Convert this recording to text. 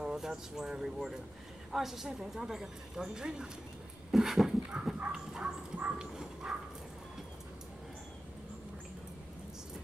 That's why I rewarded him. All right, so same thing, down back up, dog in training. I'm not working on your hands.